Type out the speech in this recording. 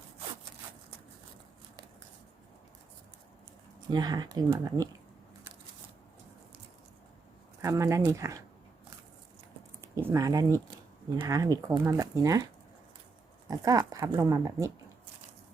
นี่นะคะ ดึงมาแบบนี้ พับมาด้านนี้ค่ะ บิดมาด้านนี้นี่นะคะ บิดโค้งมาแบบนี้นะ แล้วก็พับลงมาแบบนี้